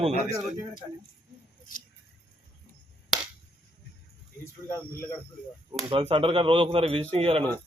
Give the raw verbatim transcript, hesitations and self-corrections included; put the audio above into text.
ప్రతి సెంటర్ కాడ రోజు ఒకసారి విజిటింగ్ చేయాలి నువ్వు.